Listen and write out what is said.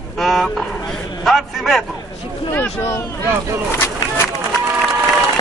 Danți Metru. Și Clujul.